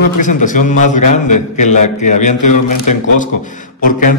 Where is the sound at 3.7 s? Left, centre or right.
Left.